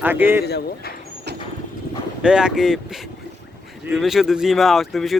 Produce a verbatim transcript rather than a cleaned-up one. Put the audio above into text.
আকিব। যাবো। এ আকিব, তুমি শুধু জিমাও, তুমি শুধু।